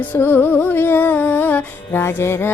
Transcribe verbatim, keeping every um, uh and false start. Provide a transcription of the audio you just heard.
Rajara.